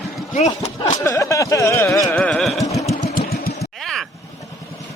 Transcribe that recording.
Ayan na.